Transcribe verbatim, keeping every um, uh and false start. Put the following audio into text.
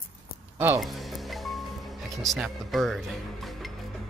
Oh. I can snap the bird.